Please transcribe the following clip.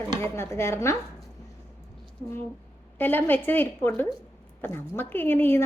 ഉണ്ടായിരുന്നു. അത് കാരണം എല്ലാം വെച്ചത് ഇരിപ്പുണ്ട്. അപ്പം നമുക്കിങ്ങനെ ഈ